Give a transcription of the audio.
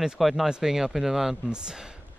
It's quite nice being up in the mountains.